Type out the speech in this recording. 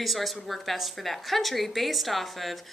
Resource would work best for that country based off of